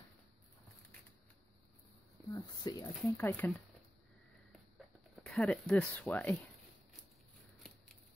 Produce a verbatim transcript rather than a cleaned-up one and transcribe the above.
Let's see, I think I can cut it this way.